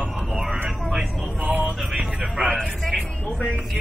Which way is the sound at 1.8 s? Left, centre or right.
Centre.